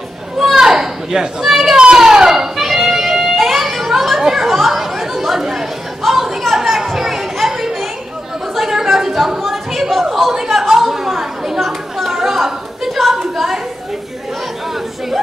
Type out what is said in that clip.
1. Yes. Lego! And the robots are off for the Lugnuts. Oh, they got bacteria and everything. Looks like they're about to dump them on the table. Oh, they got all of them on. They knocked the flour off. Good job, you guys.